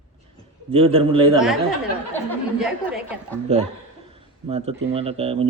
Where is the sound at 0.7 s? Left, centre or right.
Centre.